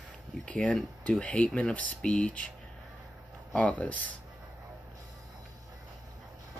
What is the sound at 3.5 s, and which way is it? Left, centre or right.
Speech, left.